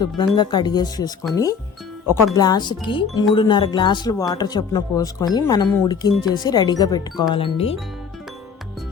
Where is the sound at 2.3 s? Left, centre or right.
Centre.